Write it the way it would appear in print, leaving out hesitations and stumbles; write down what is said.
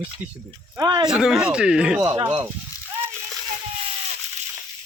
মিষ্টি শুধু। শুধু মিষ্টি। Wow wow.